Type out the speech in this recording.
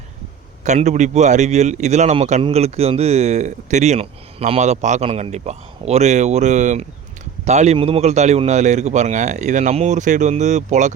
கண்டுபிடிப்பு, அறிவியல் இதெல்லாம் நம்ம கண்களுக்கு வந்து தெரியணும். நம்ம அதை பார்க்கணும் கண்டிப்பாக. ஒரு ஒரு தாலி, முதுமக்கள் தாலி ஒன்று அதில் இருக்குது பாருங்கள். இதை நம்ம ஊர் சைடு வந்து புழக்கம்.